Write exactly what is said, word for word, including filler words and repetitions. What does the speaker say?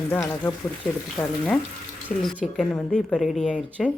வந்து அழகாக பொரித்து எடுத்துட்டாலுங்க சில்லி சிக்கன் வந்து இப்போ ரெடி ஆயிடுச்சு.